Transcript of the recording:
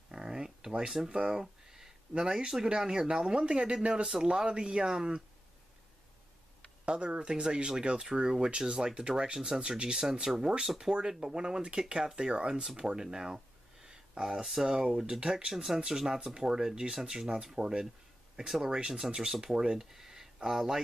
Alright, device info. Then I usually go down here. Now, the one thing I did notice, a lot of the other things I usually go through, which is like the direction sensor, G sensor, were supported, but when I went to KitKat, they are unsupported now. So detection sensor's not supported, G sensor's not supported, acceleration sensor supported, light.